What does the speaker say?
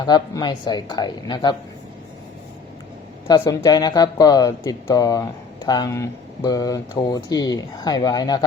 นะครับ ไม่ใส่ไข่นะครับ ถ้าสนใจนะครับก็ติดต่อทางเบอร์โทรที่ให้ไว้นะครับ